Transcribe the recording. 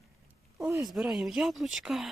Ой, збираємо яблучка.